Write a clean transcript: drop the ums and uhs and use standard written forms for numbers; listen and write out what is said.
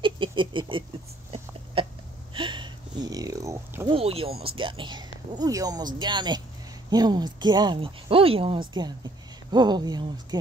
You. Oh, you almost got me. Oh, you almost got me. You almost got me. Oh, you almost got me. Oh, you almost got